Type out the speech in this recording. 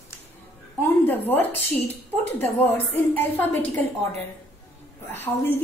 On the worksheet, put the words in alphabetical order. How will